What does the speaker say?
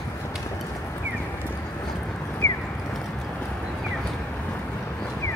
(no speech)